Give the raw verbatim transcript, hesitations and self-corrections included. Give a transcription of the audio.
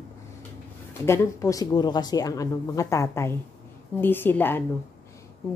Ganun po siguro kasi ang ano, mga tatay. Hindi sila ano,